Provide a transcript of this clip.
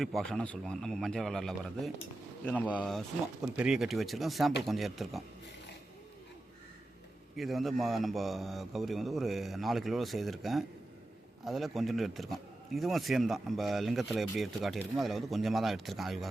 பாஷான்னு சொல்லுவாங்க. நம்ம மஞ்சள் கலரில் வர்றது. இது நம்ம சும்மா ஒரு பெரிய கட்டி வச்சுருக்கோம், சாம்பிள் கொஞ்சம் எடுத்திருக்கோம். இது வந்து நம்ம கௌரி வந்து ஒரு 4 கிலோ செய்திருக்கேன். அதில் கொஞ்சோண்டு எடுத்திருக்கோம். இதுவும் சேம் தான். நம்ம லிங்கத்தில் எப்படி எடுத்து காட்டியிருக்கோமோ அதில் வந்து கொஞ்சமாக தான் எடுத்திருக்கேன் ஆய்வுக்காக.